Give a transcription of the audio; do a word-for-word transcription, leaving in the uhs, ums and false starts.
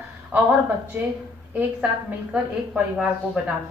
और बच्चे एक साथ मिलकर एक परिवार को बनाते।